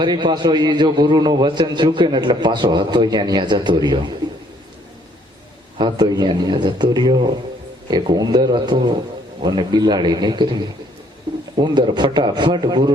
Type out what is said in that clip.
ફરી પાછો એ જો ગુરુનું વચન ચૂકે ને એટલે પાછો હતો અહીંયા ત્યાં જતો રહ્યો, હતો અહીંયા ત્યાં જતો રહ્યો. એક ઉંદર હતો અને બિલાડી નીકળી. ઉંદર ફટાફટ ગુરુ.